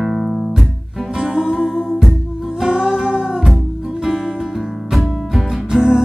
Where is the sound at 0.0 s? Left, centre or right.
Centre.